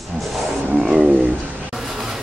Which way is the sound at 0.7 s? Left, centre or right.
Right.